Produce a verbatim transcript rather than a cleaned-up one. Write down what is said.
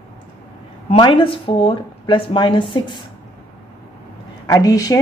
Minus four plus minus six. Addition.